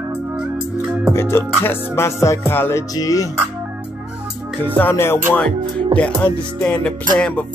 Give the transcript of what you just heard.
Bitch, don't test my psychology. 'Cause I'm that one that understand the plan.